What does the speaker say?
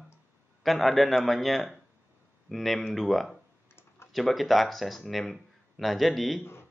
Kan ada namanya name 2. Coba kita akses name. Nah, jadi